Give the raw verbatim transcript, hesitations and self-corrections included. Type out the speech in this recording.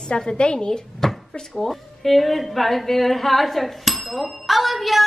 Stuff that they need for school. Here's my favorite house of school. Olivia!